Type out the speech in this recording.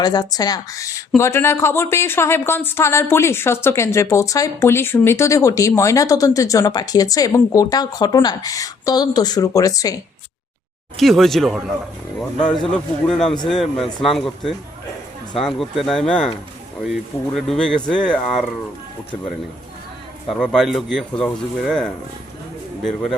যাচ্ছে না। ঘটনার খবর পেয়ে সাহেবগঞ্জ থানার পুলিশ স্বাস্থ্যকেন্দ্রে পৌঁছায়। পুলিশ মৃতদেহটি ময়নাতদন্তের জন্য পাঠিয়েছে এবং গোটা ঘটনার তদন্ত শুরু করেছে। কি হয়েছিল ঘটনাটা? ঘটনা হয়েছিল, পুকুরে নামছে স্নান করতে। স্নান করতে নাইমা ওই পুকুরে ডুবে গেছে, আর উঠতে পারেনি। তারপর বাড়ির লোক গিয়ে খোঁজাখুঁজি করে বের করে।